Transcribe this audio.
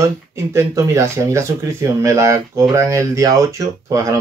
Intento mirar si a mí la suscripción me la cobran el día 8, pues a lo